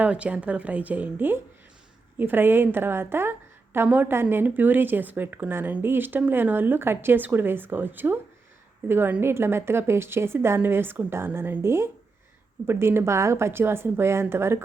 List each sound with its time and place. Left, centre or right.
0.0 s a woman's voice: centre; by 14.6 s right